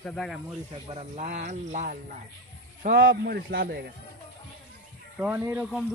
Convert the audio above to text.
একটা জায়গায় মরিচ একবার লাল লাল লাল, সব মরিচ লাল হয়ে গেছে। তখন এরকম।